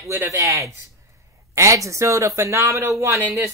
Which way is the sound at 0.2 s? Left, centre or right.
Right.